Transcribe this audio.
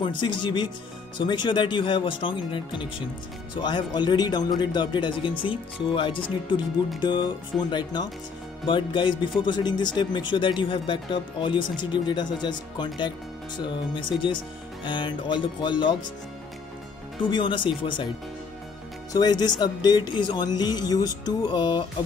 6 GB. So make sure that you have a strong internet connection. So I have already downloaded the update, as you can see. So I just need to reboot the phone right now. But guys, before proceeding this step, make sure that you have backed up all your sensitive data such as contacts, messages and all the call logs to be on a safer side. So guys, this update is only used to